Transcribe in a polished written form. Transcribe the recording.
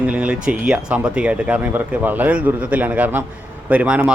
നിങ്ങൾ ചെയ്യുക സാമ്പത്തികമായിട്ട്. കാരണം ഇവർക്ക് വളരെ ദുരിതത്തിലാണ്. കാരണം വരുമാനം.